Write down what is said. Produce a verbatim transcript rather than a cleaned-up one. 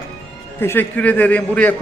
Teşekkür ederim. Buraya.